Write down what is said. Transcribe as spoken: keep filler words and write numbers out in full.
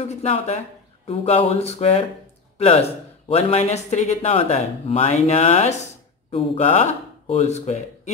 कितना होता है, टू का whole square plus one minus three कितना होता है, माइनस टू का होल स्क्वायर।